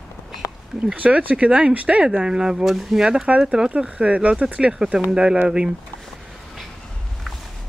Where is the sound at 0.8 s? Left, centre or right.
Right.